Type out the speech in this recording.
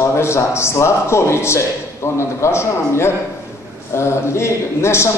Saveza Slavkovice, to naglašavam jer Ljig ne samo